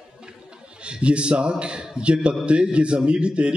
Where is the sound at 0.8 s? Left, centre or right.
Right.